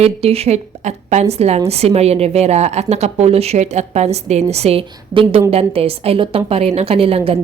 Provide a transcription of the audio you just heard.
Red t-shirt at pants lang si Marian Rivera at naka-polo shirt at pants din si Dingdong Dantes ay lutang pa rin ang kanilang ganda.